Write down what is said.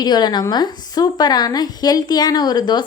வீடியோவில் நம்ம சூப்பரான ஹெல்த்தியான ஒரு தோசை.